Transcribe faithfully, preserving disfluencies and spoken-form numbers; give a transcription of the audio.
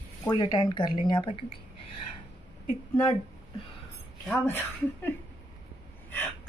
कोई अटेंड कर लेंगे यहाँ पर, क्योंकि इतना क्या बताऊँ।